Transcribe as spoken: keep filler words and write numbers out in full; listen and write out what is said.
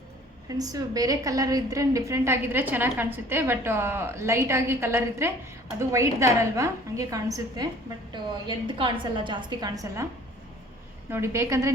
Friends, ಬೇರೆ colour ಇದ್ದರೆ, different ಆಗಿದ್ದರೆ ಚೆನ್ನಾಗಿ ಕಾಣಿಸುತ್ತೆ. ಬಟ್ ಲೈಟಾಗಿ ಕಲರ್ ಇದ್ದರೆ, ಅದು ವೈಟ್ ದಾರ ಅಲ್ವಾ, ಹಾಗೆ ಕಾಣಿಸುತ್ತೆ. ಬಟ್ ಎದ್ದು ಕಾಣಿಸಲ್ಲ, ಜಾಸ್ತಿ ಕಾಣಿಸಲ್ಲ ನೋಡಿ. ಬೇಕಂದರೆ.